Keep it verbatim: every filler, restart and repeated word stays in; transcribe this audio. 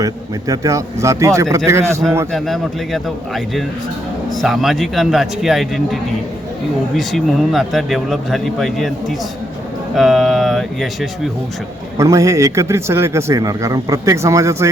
आहेत, म्हणजे त्या त्या जातीचे हो, त्याच्यामुळे असं प्रत्येकाचे समूह. त्यांना म्हटलं की आता आयडें सामाजिक आणि राजकीय आयडेंटिटी ही ओबीसी म्हणून आता डेव्हलप झाली पाहिजे आणि तीच अ, यशस्वी होऊ शकते. पण मग हे एकत्रित सगळे कसे येणार? कारण प्रत्येक समाजाचं.